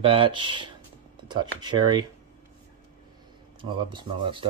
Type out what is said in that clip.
Batch, the touch of cherry. I love the smell of that stuff.